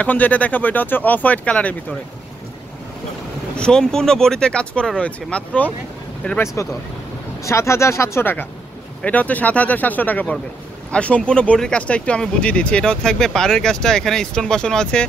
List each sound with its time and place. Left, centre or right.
0.0 s speech: centre
3.5 s speech: centre
6.4 s speech: left; by 15.0 s centre